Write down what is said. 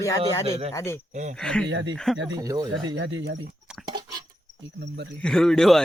यादे यादे यादे. यादे यादे यादे यादे यादे यादे, एक नंबर रे. व्हिडिओ.